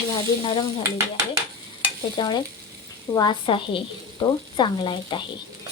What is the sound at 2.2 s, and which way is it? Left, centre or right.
Frying, centre.